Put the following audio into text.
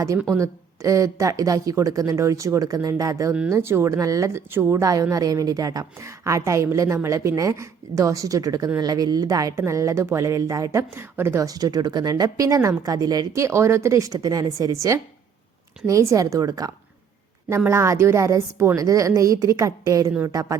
ആദ്യം ഒന്ന് ഇതാക്കി കൊടുക്കുന്നുണ്ട്, ഒഴിച്ചു കൊടുക്കുന്നുണ്ട്. അതൊന്ന് നല്ല ചൂടായോ എന്ന് അറിയാൻ വേണ്ടിയിട്ടാട്ടോ. ആ ടൈമിൽ നമ്മൾ പിന്നെ ദോശ ചുട്ടെടുക്കുന്നത് നല്ല വലുതായിട്ട്, നല്ലതുപോലെ വലുതായിട്ട് ഒരു ദോശ ചുട്ടെടുക്കുന്നുണ്ട്. പിന്നെ നമുക്കതിലേക്ക് ഓരോരുത്തരുടെ ഇഷ്ടത്തിനനുസരിച്ച് നെയ്യ് ചേർത്ത് കൊടുക്കാം. നമ്മൾ ആദ്യം ഒരു അര സ്പൂൺ, ഇത് നെയ്യ് ഇത്തിരി കട്ടിയായിരുന്നു കേട്ടോ. അപ്പം.